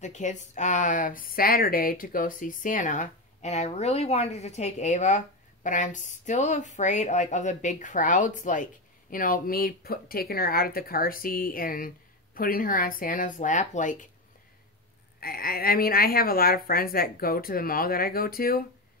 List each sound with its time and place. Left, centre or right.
0.0 s a woman's voice: left
15.1 s a woman's voice: left